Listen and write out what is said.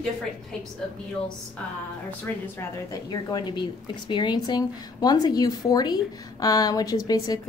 Different types of needles, or syringes rather, that you're going to be experiencing. One's a U40, which is basically